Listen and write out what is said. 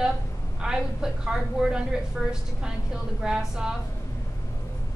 Up. I would put cardboard under it first to kind of kill the grass off.